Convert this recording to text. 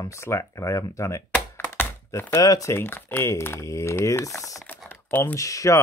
I'm slack and I haven't done it. The 13th is on show.